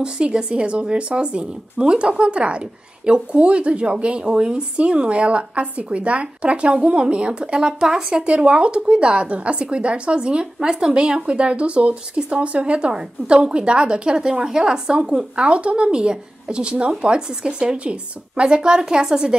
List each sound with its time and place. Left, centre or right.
0.0 s a woman's voice: right